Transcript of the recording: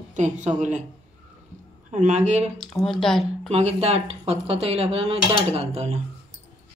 तें सगलें. आनी मागीर दाट, मागीर दाट खतखतो येयल्या उपरांत मागीर दाट घालतलें.